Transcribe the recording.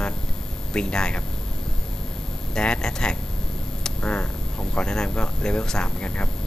ารถวิ่งได้ครับ Dash Attack ผมขอแนะนำก็เลเวล3เหมือนกันครับ